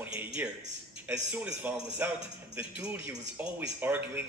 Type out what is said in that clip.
28 years. As soon as Von was out, the dude he was always arguing